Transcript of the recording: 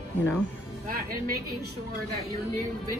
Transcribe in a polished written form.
You know? That and making sure that your new